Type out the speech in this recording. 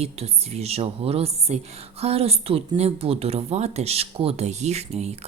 Свіжого роси. Хай ростуть, не буду рвати, шкода їхньої.